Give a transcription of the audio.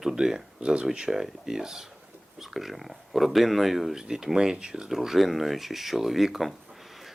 Туди зазвичай із, скажімо, родиною, з дітьми, чи з дружиною, чи з чоловіком.